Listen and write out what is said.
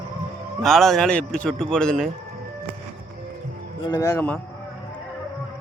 நாலாவது நாள் எப்படி சொட்டு போடுதுன்னு நல்ல வேகமாக.